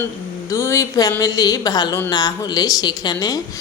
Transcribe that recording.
দুই ফ্যামিলি ভালো না হলে সেখানে।